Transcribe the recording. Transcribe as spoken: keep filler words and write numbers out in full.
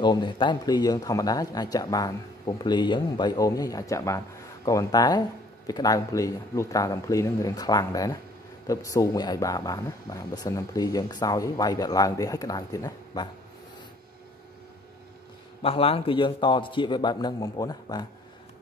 អូមទេតែភ្លីយើងធម្មតាអាចចាក់បានពុំភ្លីយើងប្រាំបីអូមយើងអាចចាក់បានក៏ប៉ុន្តែវាក្តៅភ្លីលុះត្រាតែភ្លីហ្នឹងរៀងខ្លាំងដែរណាទើបស៊ូមួយឯបាបានណាបាទបើសិនតែភ្លីយើងខ្សោយអីវាយវាឡើងទេហើយក្តៅទៀតណាបាទបាសឡានគឺយើងតត្រចៀកវាបែបហ្នឹងបងប្អូនណាបាទ។